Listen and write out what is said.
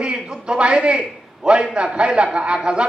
যুদ্ধ বাহিনী, ওয়াইন্না খাইলাকা 1000।